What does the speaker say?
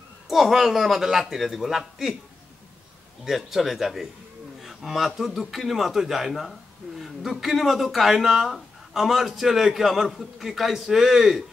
কপালটার মধ্যে লাত্তিটা দিব, লাত্তি দিয়ে চলে যাবে। মা তো দুঃখিনী মা তো যায় না, দুঃখিনী মা তো কায় না, আমার ছেলেকে আমার ফুতকে খাইছে।